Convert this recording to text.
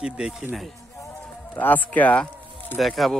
কি দেখি নাই। তো আজকে দেখাবো।